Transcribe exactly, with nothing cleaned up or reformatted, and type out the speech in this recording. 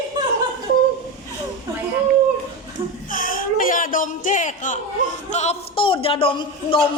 ทำไมอะ ยาดมแจกอ่ะ ก็เอาตูดยาดมดม